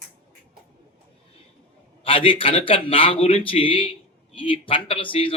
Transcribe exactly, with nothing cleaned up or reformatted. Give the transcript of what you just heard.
అది కనుక నా గురించి ఈ పంటల సీజన్.